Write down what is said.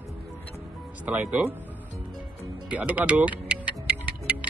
Setelah itu, diaduk-aduk.